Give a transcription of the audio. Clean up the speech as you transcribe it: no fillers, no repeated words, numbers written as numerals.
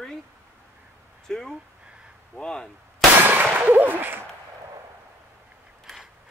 3, 2, 1.